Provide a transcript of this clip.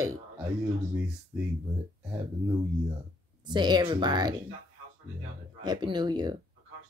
I usually be asleep, but Happy New Year. To everybody. Yeah. Happy New Year.